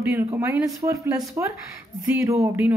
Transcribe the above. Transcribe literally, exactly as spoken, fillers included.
அப்படின்னு இருக்கும். Minus four plus four zero அப்படின்னு.